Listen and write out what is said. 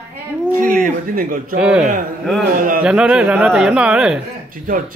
Zaum no, zaum no ces yuav noj.